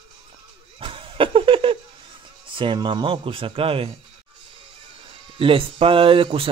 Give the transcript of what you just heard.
Se mamó Kusakabe. La espada de Kusakabe.